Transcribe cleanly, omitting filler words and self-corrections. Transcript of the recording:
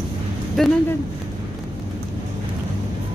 Doon, doon, doon.